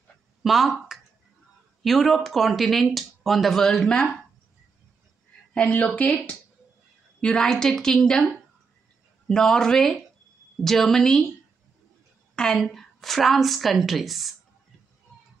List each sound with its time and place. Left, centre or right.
0.4 s speech: centre
5.5 s a woman's voice: centre
9.3 s a woman's voice: centre
12.4 s speech: centre